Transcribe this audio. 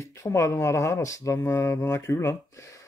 For meg, den her, altså. Den er kul, den.